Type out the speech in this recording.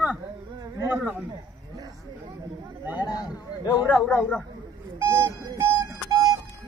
ஏ உர்ரா உர்ரா உர்ரா.